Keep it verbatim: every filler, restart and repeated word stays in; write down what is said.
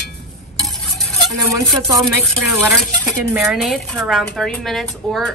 And then once that's all mixed, we're gonna let our chicken marinate for around thirty minutes or